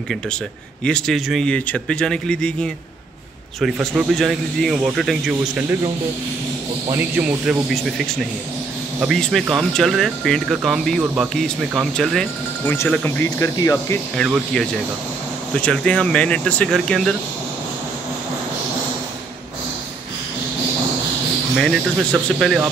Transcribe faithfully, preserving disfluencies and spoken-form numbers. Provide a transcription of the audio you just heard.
के एंट्रेंस है। ये स्टेज जो है ये छत पे जाने के लिए दी गई हैं, sorry first floor पे जाने के लिए दी गई है। वाटर टैंक जो है वो इसके अंडरग्राउंड है और पानी की जो मोटर है वो बीच में फिक्स नहीं है। अभी इसमें काम चल रहा है, पेंट का काम भी और बाकी इसमें काम चल रहे हैं, वो इंशाल्लाह कंप्लीट करके आपके हैंड ओवर किया जाएगा। तो चलते हैं हम मेन एंट्रेंस से घर के अंदर। मेन एंट्रेंस में सबसे पहले आप।